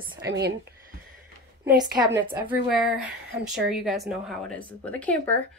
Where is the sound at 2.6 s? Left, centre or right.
Centre.